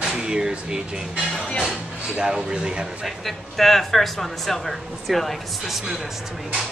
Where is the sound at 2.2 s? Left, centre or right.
Centre.